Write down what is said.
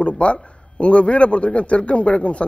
கொடுப்பார். உங்கள் வீடை பொறுத்த வரைக்கும் தெற்கும் கிழக்கும்.